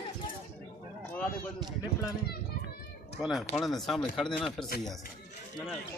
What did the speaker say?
کون دے سامݨے کھڑدے نا، پھر صحیح آ۔